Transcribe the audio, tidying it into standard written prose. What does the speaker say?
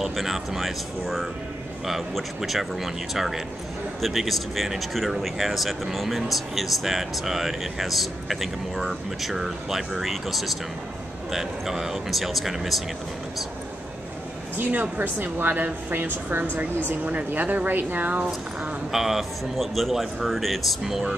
And optimized for whichever one you target. The biggest advantage CUDA really has at the moment is that it has, I think, a more mature library ecosystem that OpenCL is kind of missing at the moment. Do you know personally a lot of financial firms are using one or the other right now? From what little I've heard, it's more